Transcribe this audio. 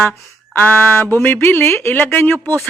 bumibili, ilagay nyo po sa